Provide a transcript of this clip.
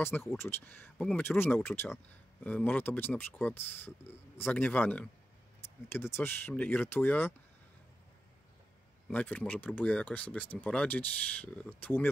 Własnych uczuć. Mogą być różne uczucia. Może to być na przykład zagniewanie. Kiedy coś mnie irytuje, najpierw może próbuję jakoś sobie z tym poradzić, tłumię.